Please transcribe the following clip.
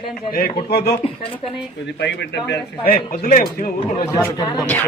కొట్టుకోవద్దు. కనుకనే వద్దులే.